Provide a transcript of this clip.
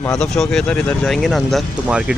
माधव चौक है इधर, इधर जाएंगे ना अंदर तो मार्केट।